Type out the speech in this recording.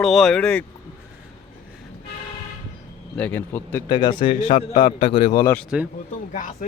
হয় এটা। দেখেন প্রত্যেকটা গাছে 7টা 8টা করে ফল আসছে।